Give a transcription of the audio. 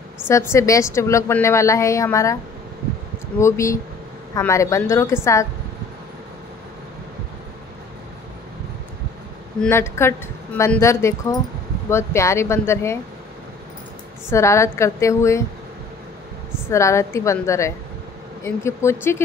सबसे best vlog बनने वाला है ये हमारा, वो भी हमारे बंदरों के साथ। नटखट बंदर देखो, बहुत प्यारे बंदर है, शरारत करते हुए शरारती बंदर है। इनकी पूंछी की।